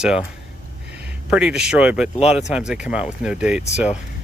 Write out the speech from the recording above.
So pretty destroyed, but a lot of times they come out with no date. So.